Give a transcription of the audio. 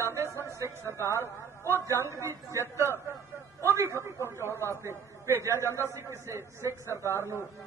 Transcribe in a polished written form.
جاندے سن سکھ سردار، اوہ جنگ دی جت اوہدی خبر پہنچاؤن واسطے بھیجیا جاندا سی کسے سکھ سردار نوں۔